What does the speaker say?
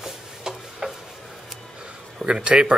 We're going to tape our